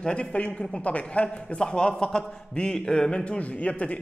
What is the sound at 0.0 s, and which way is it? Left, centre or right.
A man's voice, left.